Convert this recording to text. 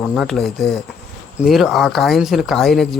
ఉన్నట్లయితే మీరు ఆ కాయిన్స్ని కాయిన్.